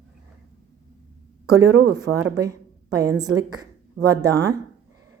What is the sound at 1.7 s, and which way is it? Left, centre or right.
Speech, right.